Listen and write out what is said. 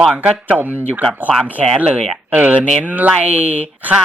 อนก็จมอยู่กับความแค้นเลยอ่ะ เออ เน้นไล่ฆ่า